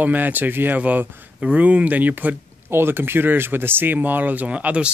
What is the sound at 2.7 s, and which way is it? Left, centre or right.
Speech, right.